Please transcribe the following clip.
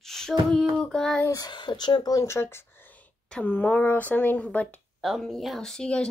Show you guys the trampoline tricks tomorrow or something. But yeah, I'll see you guys.